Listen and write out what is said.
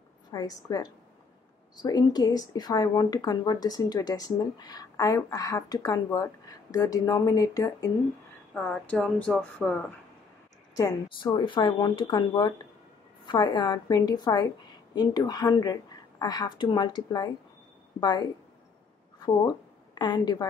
5 square. So in case if I want to convert this into a decimal, I have to convert the denominator in terms of 10. So if I want to convert 25 into 100, I have to multiply by 4 and divide.